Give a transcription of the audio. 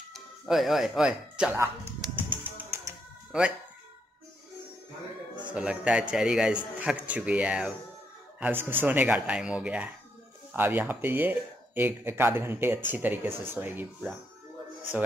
ओए ओए ओए चला ओए। सो लगता है चेरी गाइस थक चुकी है, अब इसको सोने का टाइम हो गया है। अब यहाँ पे ये एक आध घंटे अच्छी तरीके से सोएगी पूरा। सो।